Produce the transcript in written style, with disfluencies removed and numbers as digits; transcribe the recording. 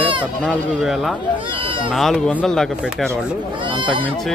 14,400 దాకా పెట్టారు వాళ్ళు. అంతకు మించి.